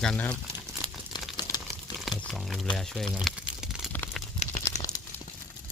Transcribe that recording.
กันนะครับ สอดส่องดูแลช่วยกัน